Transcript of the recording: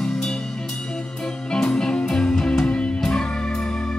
(no speech)